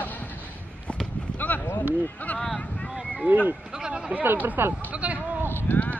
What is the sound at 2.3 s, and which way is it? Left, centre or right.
Speech, centre.